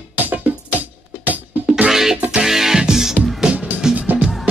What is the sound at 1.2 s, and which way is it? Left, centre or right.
Music, right.